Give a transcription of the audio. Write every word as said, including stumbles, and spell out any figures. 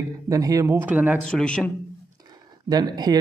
Then here move to the next solution. Then here.